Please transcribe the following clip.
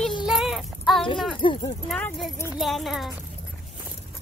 Oh, not Disneyland.